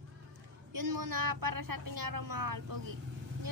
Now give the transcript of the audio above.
Yun muna para sa ating araw, mga kalpogi.